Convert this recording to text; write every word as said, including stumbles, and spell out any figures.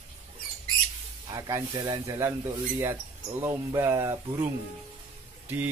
Akan jalan-jalan untuk lihat lomba burung di.